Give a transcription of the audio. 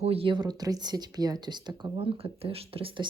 Євро 35. Ось така банка теж 300.